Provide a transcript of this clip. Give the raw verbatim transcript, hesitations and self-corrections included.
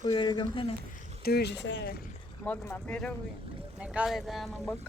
ફુયર ગમ છે ને ધૂળ છે મગમાં ફેરવવી ને કાલે તો આમાં બકા.